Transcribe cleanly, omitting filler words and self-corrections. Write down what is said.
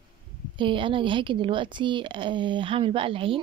أنا هاجي دلوقتي هعمل بقى العين.